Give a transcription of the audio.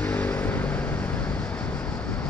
(no speech)